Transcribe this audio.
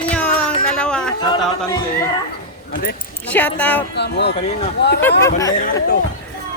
Inyong dalawa. Shout out, ante. Ante? Shout out. Oo, kanina. Banday na ito.